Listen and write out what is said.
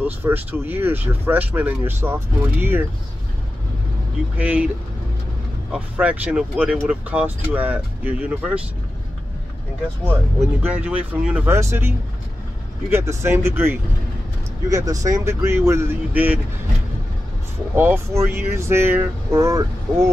Those first 2 years, your freshman and your sophomore year, you paid a fraction of what it would have cost you at your university. And guess what? When you graduate from university, you get the same degree. You get the same degree whether you did for all 4 years there or